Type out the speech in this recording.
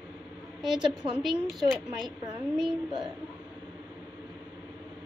And it's a plumping, so it might burn me, but.